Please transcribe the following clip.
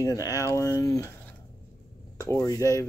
Keenan Allen, Corey Davis.